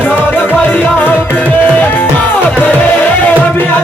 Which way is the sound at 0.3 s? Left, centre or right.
Left.